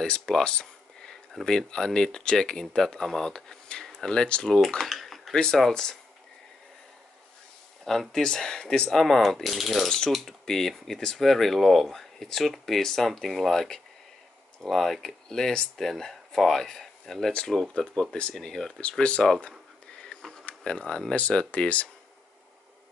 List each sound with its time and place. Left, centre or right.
0.0 s speech: centre
7.8 s speech: centre
9.8 s speech: centre
18.1 s speech: centre
20.0 s sniff: centre
20.6 s speech: centre